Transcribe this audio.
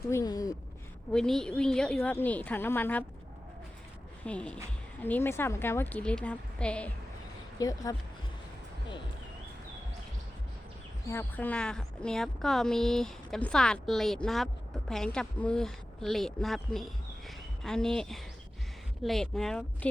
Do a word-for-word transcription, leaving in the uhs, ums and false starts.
วิ่ง วันนี้วิ่งเยอะอยู่ครับนี่ถังน้ำมันครับ นี่อันนี้ไม่ทราบเหมือนกันว่ากี่ลิตรนะครับ แต่ เยอะครับ นี่ นี่ครับข้างหน้าครับนี่ครับก็มีกันศาสตร์เลดนะครับ แผงจับมือเลดนะครับนี่ อันนี้ เลดนะครับที่